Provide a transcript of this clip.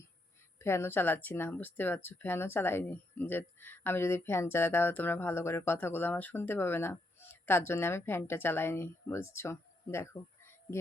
ফ্যানও চালাচ্ছি না, বুঝতে পারছো? ফ্যানও চালাইনি, যে আমি যদি ফ্যান চালাই তাহলে তোমরা ভালো করে কথাগুলো আমার শুনতে পাবে না, তার জন্য আমি ফ্যানটা চালাইনি, বুঝছো? দেখো।